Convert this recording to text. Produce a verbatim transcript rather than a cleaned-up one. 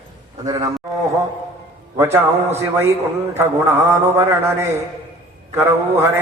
ಅಂದರೆ ನಮ್ಮ ವಚಾಂಸಿ ವೈಕುಂಠ ಗುಣಾನುವರ್ಣನೆ ಕರೌ ಹರೆ.